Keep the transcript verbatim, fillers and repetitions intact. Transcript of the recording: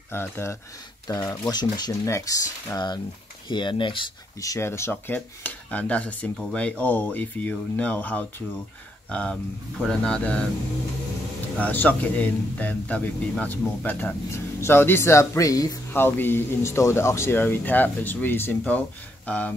uh, the, the washing machine next, um, here next, you share the socket, and that's a simple way. Or if you know how to um, put another uh, socket in, then that will be much more better. So this is a brief how we install the auxiliary tap. It's really simple. Um,